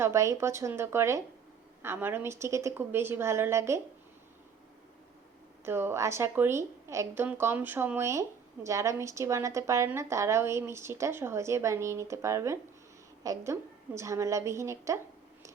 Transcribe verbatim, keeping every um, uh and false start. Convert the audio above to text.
সবাই পছন্দ করে, আমারও মিষ্টি খেতে খুব বেশি ভালো লাগে। তো আশা করি একদম কম সময়ে যারা মিষ্টি বানাতে পারেন না তারাও এই মিষ্টিটা সহজে বানিয়ে নিতে পারবেন, একদম ঝামেলাবিহীন একটা।